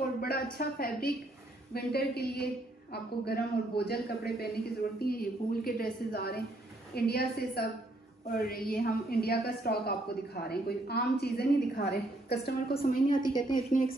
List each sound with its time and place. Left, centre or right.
0.2 s a woman's voice: left
13.2 s a woman's voice: centre
13.5 s a woman's voice: left